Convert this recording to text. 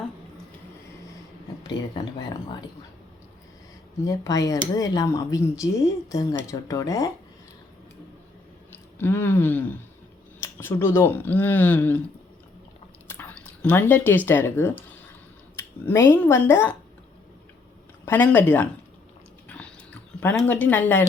எப்படி இருக்குன்னு பாருங்க. ஆடி இந்த பயறு எல்லாம் அவிஞ்சு தேங்காய் சொட்டோட சுடுதோம். நல்ல டேஸ்ட்டாக இருக்குது. மெயின் வந்து பனங்கட்டி தான். பனங்கட்டி நல்லா.